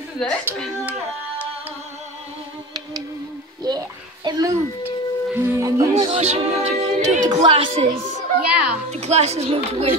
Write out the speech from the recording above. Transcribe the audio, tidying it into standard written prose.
This is it? Yeah, it moved. Oh my gosh, it moved. Dude, the glasses. Yeah. The glasses moved with.